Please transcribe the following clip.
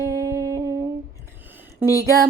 ನಿಗಮ.